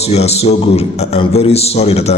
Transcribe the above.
You are so good. I am very sorry that I.